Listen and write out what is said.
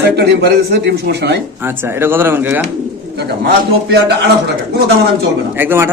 একটা ডিম পাড়ে দিয়েছে, ডিম সমস্যা নাই। আচ্ছা, এটা কত রাখবেন কাকা? কাকা মাত্র পেয়ারটা 800 টাকা, কোনো দামাদামি চলবে না। একদম।